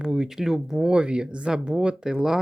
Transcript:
Любові, заботи, ласки.